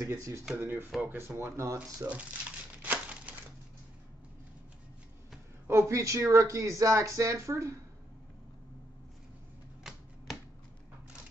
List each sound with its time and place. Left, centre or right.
0.1 s speech: right
0.6 s speech: right
2.8 s crumpling: right
5.7 s speech: right
9.8 s typewriter: centre